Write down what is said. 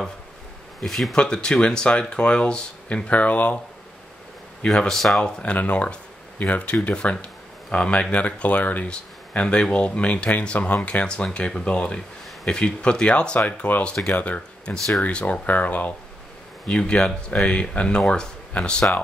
If you put the two inside coils in parallel, you have a south and a north. You have two different magnetic polarities, and they will maintain some hum canceling capability. If you put the outside coils together in series or parallel, you get a north and a south.